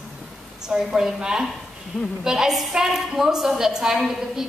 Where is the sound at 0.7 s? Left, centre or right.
Centre.